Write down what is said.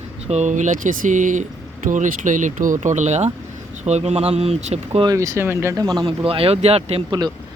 So వీళ్ళు వచ్చేసి టూరిస్టులు వీళ్ళు టోటల్గా. సో ఇప్పుడు మనం చెప్పుకో విషయం ఏంటంటే మనం ఇప్పుడు అయోధ్య టెంపుల్.